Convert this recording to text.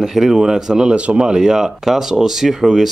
Xiriir wanaagsan la leh Soomaaliya, kaas oo sii xoogay.